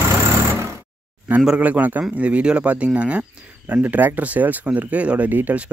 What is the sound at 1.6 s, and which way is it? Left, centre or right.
Speech, right.